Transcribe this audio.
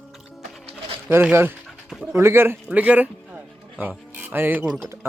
കയറ് കയറ്, ഉള്ളി കയറ്, ഉള്ളി കയറ്. ആ, അതിന് കൊടുക്കട്ടെ.